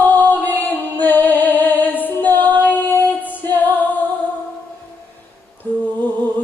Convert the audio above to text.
Він не знається. То.